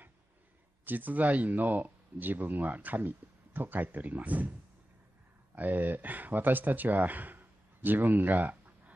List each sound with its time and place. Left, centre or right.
0.8 s speech: right
5.6 s speech: right